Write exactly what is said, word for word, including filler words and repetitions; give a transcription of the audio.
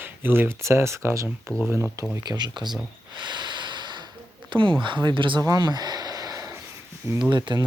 І лив це, скажімо, половину того, як я вже казав. Тому вибір за вами. Лити.